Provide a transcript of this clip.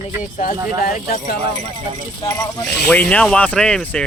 एक साल से डायरेक्ट 10 साल, 25 साल। वही ना वास रहे।